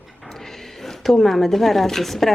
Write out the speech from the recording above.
Tu mamy dwa razy.